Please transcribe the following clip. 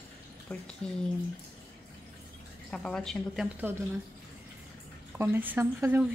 Porque tava latindo o tempo todo, né? Começamos a fazer o